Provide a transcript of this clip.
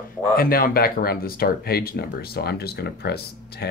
And now I'm back around to the start page number, so I'm just going to press